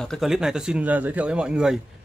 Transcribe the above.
Cái clip này tôi xin giới thiệu với mọi người.